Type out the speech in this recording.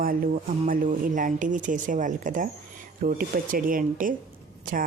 వాళ్ళు, అమ్మలు ఇలాంటివి చేసేవాళ్ళు కదా. రోటి పచ్చడి అంటే.